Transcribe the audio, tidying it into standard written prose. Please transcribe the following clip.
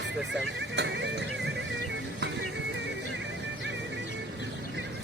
Desem.